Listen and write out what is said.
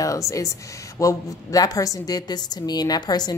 It's, well, that person did this to me and that person